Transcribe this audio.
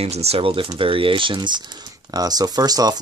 In several different variations. So first off,